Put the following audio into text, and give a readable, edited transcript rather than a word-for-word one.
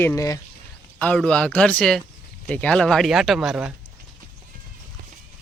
ને આવડું આ ઘર છે, તે કે હાલો વાડી આટો મારવા.